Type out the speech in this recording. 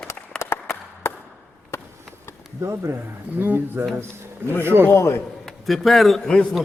Добре, тоді зараз. Ми готові. Тепер.